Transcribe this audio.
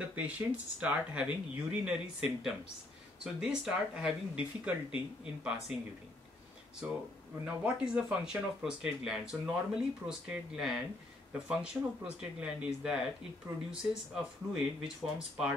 The patients start having urinary symptoms. So they start having difficulty in passing urine. So now what is the function of prostate gland? So normally prostate gland, the function of prostate gland is that it produces a fluid which forms part